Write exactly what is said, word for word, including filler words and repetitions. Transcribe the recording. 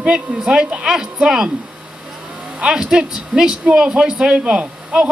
Bitten, seid achtsam. Achtet nicht nur auf euch selber, auch